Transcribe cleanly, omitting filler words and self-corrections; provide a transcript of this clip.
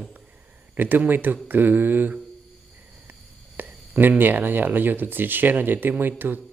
Nws twb muaj ib tug kwv, nws niam no yom, los yug tus txiv tshiab no ces twb muaj ib tug.